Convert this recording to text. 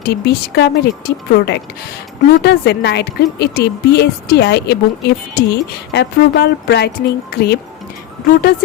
এটি 20 গ্রামের একটি প্রোডাক্ট। গ্লুটাজেন নাইট ক্রিম, এটি BSTI এবং FD approval brightening cream. গ্লুটাজেন।